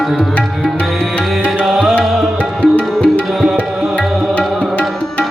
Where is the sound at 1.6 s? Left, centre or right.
Centre.